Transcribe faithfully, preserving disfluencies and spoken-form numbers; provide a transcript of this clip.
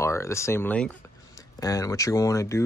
Are the same length. And what you're gonna wanna do